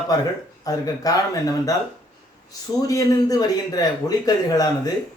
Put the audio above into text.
பார்ப்பார்கள். அதற்கு காரணம் என்னவென்றால், சூரியனிலிருந்து வருகின்ற ஒளிக்கதிர்களானது.